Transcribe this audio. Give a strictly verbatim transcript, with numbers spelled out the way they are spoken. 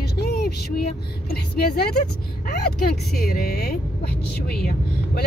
غير بشوية، كنحس بها زادت عاد كنكسيري واحد شوية.